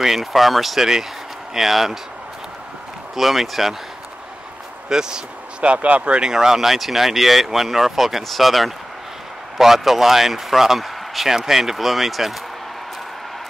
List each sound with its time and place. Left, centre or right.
0.0 s speech: centre
3.2 s speech: centre
4.8 s speech: centre
5.6 s speech: right
6.3 s speech: centre